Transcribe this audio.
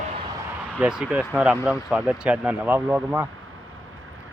જય શ્રી કૃષ્ણ, રામ રામ. સ્વાગત છે આજના નવા વ્લોગમાં.